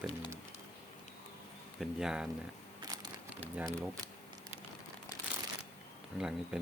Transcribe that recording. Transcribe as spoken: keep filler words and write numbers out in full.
เป็น เป็นยานนะ เป็นยานลบ ข้างหลังนี่เป็น